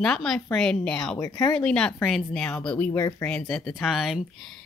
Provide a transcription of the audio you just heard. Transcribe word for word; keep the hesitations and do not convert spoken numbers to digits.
Not my friend now. We're currently not friends now, but we were friends at the time.